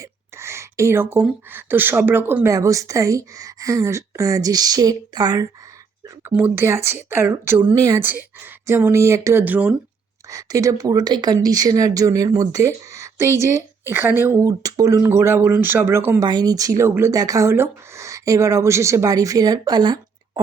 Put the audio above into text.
এই রকম। তো সব রকম ব্যবস্থাই, হ্যাঁ, যে শেখ তার মধ্যে আছে, তার জন্যে আছে। যেমন এই একটা ড্রোন, তো এটা পুরোটাই কন্ডিশনার জোনের মধ্যে। তো এই যে এখানে উট বলুন, ঘোড়া বলুন, সব রকম বাহিনী ছিল, ওগুলো দেখা হলো। এবার অবশেষে বাড়ি ফেরার পালা।